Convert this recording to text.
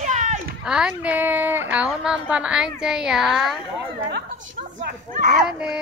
Ade, kamu nonton aja ya. Ade.